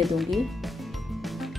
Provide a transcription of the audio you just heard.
दूँगी।